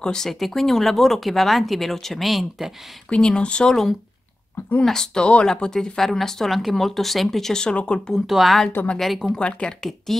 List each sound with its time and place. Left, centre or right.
0.0 s speech: centre
3.1 s speech: centre
8.3 s speech: centre
9.4 s speech: centre